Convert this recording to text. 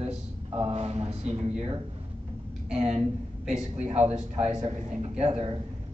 This my senior year, and basically how this ties everything together.